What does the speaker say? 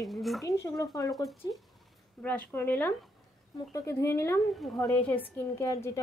Routine সেগুলো follow করছি। Brush করে নিলাম, মুখটাকে ধুয়ে নিলাম, ঘরে এসে স্কিন কেয়ার যেটা।